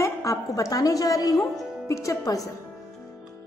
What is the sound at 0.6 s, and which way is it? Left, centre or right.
A woman's voice, left.